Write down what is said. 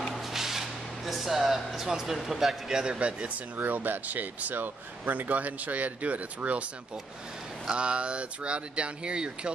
This one's been put back together, but it's in real bad shape. So we're going to go ahead and show you how to do it. It's real simple. It's routed down here. Your kill